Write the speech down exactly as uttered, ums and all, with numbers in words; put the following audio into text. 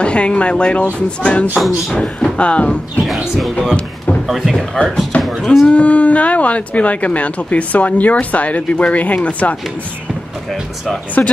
Hang my ladles and spoons and um, Yeah, so it'll go up. Are we thinking arched or just? Mm, I want it to be like a mantelpiece. So on your side, it'd be where we hang the stockings. Okay, the stockings. So just.